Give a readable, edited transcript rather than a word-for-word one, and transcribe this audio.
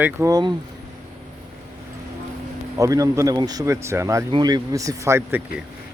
আলাইকুম, অভিনন্দন এবং শুভেচ্ছা নাজমুল UPC 5 থেকে।